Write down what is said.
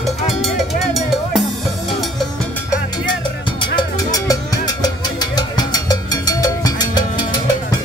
¿A qué huele hoy la poza? A tierra mojada, papi. Mira cómo está lloviendo ya. Ahí está.